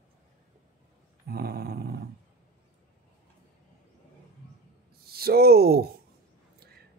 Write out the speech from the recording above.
So,